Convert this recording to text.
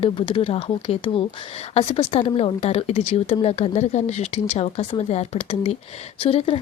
బుధుడు, రాహు, కేతువు అశుభ స్థానంలో ఉంటారు. ఇది జీవితంలో గందరగోళాన్ని సృష్టించే అవకాశం అనేది ఏర్పడుతుంది. సూర్యగ్రహణం.